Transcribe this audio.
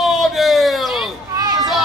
Voordeel.